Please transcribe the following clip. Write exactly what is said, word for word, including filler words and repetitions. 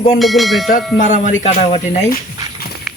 গন্ডগোল ফেসাদ মারামারি কাটাকাটি নাই।